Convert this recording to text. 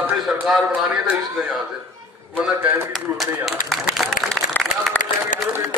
अपनी सरकार बनानी है तो इसने यहाँ से मना कहने की जरूरत नहीं। यहाँ।